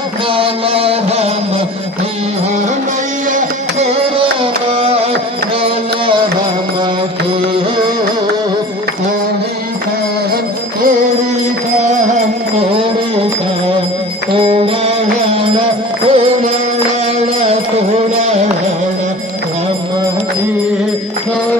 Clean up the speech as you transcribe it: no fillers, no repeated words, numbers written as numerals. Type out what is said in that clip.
बाला राम हो मैया तोरा बाला राम के तोड़ी कान तोड़ी कान तोड़ी कान तोड़ा तोड़ा तोड़ा राम।